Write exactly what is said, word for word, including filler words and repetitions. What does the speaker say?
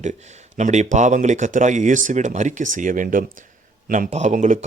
நம்முடைய பாவங்களை கர்த்தராகிய இயேசுவிடம் அறிக்கை செய்ய வேண்டும். நம் பாவங்களுக்கு.